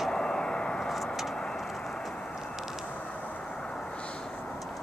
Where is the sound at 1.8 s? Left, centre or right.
Centre.